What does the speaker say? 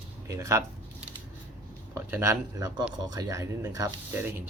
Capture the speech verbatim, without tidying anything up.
โอเคนะครับ เพราะฉะนั้นเราก็ขอขยายนิดนึงครับ จะได้เห็น